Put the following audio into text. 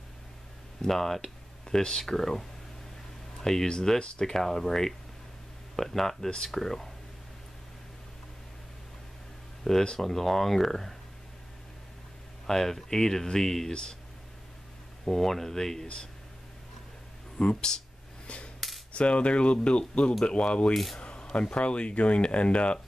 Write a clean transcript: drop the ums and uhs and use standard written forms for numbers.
Not this screw. I use this to calibrate, but not this screw. This one's longer. I have 8 of these, 1 of these. Oops. So they're a little bit wobbly. I'm probably going to end up